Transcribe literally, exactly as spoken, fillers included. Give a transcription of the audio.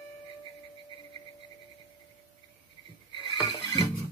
(no speech)